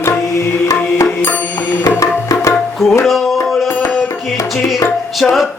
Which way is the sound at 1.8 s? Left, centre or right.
Left.